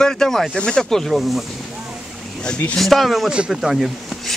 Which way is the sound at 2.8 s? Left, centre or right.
Centre.